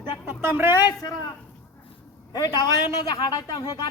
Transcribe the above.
দেখতাম রে সেরা এই ডাওয়ায় না যে হাঁটাইতাম হে।